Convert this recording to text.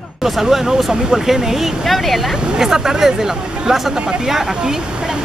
Los saluda de nuevo su amigo el GNI. Gabriela. Esta tarde desde la Plaza Tapatía, aquí.